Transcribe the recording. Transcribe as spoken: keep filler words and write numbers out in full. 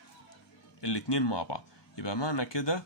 الاتنين مع بعض. يبقى معنى كده.